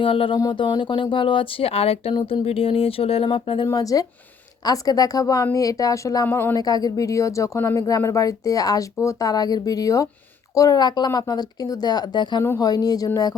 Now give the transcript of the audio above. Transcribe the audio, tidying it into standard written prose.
আল্লাহর রহমতে অনেক অনেক ভালো আছি। আর একটা নতুন ভিডিও নিয়ে চলে এলাম আপনাদের মাঝে। আজকে দেখাবো আমি, এটা আসলে আমার অনেক আগের ভিডিও, যখন আমি গ্রামের বাড়িতে আসব তার আগের ভিডিও করে রাখলাম, আপনাদেরকে কিন্তু দেখানো হয়নি, এই জন্য এখন।